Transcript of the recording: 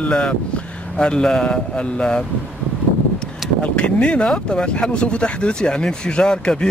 القنينة بطبيعة الحال، وسوف تحدث يعني انفجار كبير.